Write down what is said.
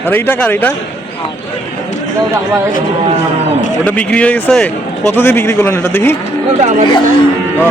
আর এইটা কার? এটা ওটা বিক্রি হয়ে গেছে। কত দিয়ে বিক্রি করলেন এটা দেখি?